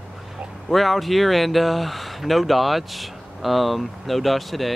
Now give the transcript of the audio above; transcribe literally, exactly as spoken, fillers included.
We're out here and uh, no Dodge. Um, no Dodge today.